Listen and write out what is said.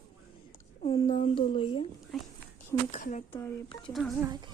Ondan dolayı. Ay, şimdi karakter yapacağım.